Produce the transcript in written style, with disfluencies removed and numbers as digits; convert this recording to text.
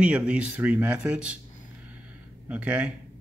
Any of these three methods, okay?